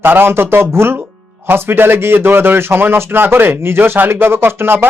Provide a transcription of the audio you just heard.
তারা অন্তত ভুল হসপিটালে গিয়ে দৌড়াদৌড়ি সময় নষ্ট না করে নিজেও শারীরিকভাবে কষ্ট না পায়।